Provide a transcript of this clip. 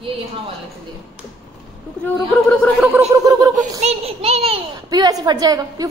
ये यहाँ वाले से दिया। रुक रुक रुक रुक रुक रुक रुक रुक रुक रुक। नहीं नहीं नहीं। पीयू ऐसे फट जाएगा, पीयू।